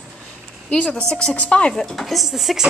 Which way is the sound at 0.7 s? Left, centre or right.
Left.